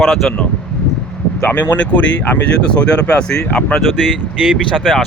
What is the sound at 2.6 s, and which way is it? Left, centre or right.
Speech, left.